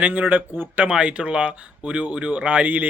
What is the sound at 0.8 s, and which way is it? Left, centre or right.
Speech, right.